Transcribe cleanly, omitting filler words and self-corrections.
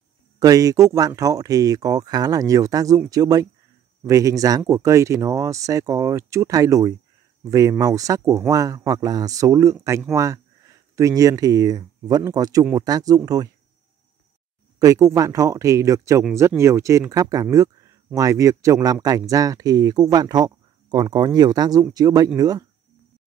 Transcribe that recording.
Cây cúc vạn thọ thì có khá là nhiều tác dụng chữa bệnh. Về hình dáng của cây thì nó sẽ có chút thay đổi về màu sắc của hoa hoặc là số lượng cánh hoa. Tuy nhiên thì vẫn có chung một tác dụng thôi. Cây cúc vạn thọ thì được trồng rất nhiều trên khắp cả nước. Ngoài việc trồng làm cảnh ra thì cúc vạn thọ còn có nhiều tác dụng chữa bệnh nữa.